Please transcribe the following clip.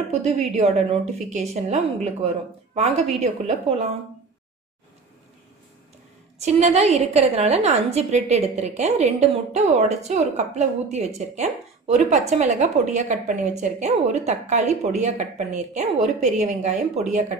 புது வீடியோட நோட்டிஃபிகேஷன்லாம் உங்களுக்கு வரும். வாங்க வீடியோக்குள்ளே போகலாம். சின்னதாக இருக்கிறதுனால நான் 5 பிரெட் எடுத்திருக்கேன். 2 முட்டை உடச்சி ஒரு கப்பில் ஊற்றி வச்சுருக்கேன். ஒரு பச்சை மிளகாய் பொடியாக கட் பண்ணி வச்சுருக்கேன். ஒரு தக்காளி பொடியாக கட் பண்ணியிருக்கேன். ஒரு பெரிய வெங்காயம் பொடியாக கட்.